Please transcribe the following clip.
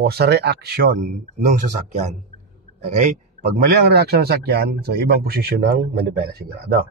O sa reaction ng sasakyan. Okay? Pag mali ang reaction ng sasakyan, so ibang posisyon ng manibela sigurado.